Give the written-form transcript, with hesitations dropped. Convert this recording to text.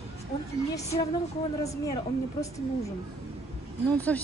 Мне все равно, какой он размер, он мне просто нужен. Ну, он совсем.